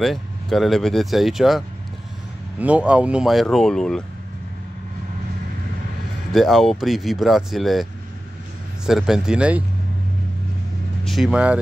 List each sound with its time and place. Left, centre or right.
0.0 s speech: centre
2.6 s speech: centre
6.3 s speech: centre
11.1 s speech: centre